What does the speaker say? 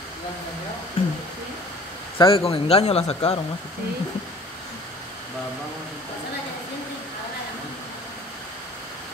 ¿Sabe? Con engaño la sacaron más. Sí. Vamos.